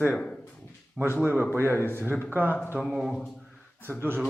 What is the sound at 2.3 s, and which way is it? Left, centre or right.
Speech, right.